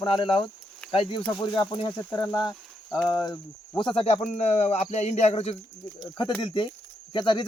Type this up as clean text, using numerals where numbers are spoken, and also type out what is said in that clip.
आपण आलेलो आहोत. काही दिवसापूर्वी आपण ह्या शेतकऱ्यांना ऊसासाठी आपण आपल्या इंडिया ॲग्रोचे खतं दिले, त्याचा रिझल्ट.